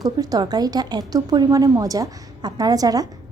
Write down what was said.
কপির তরকারিটা এত পরিমাণে মজা, আপনারা যারা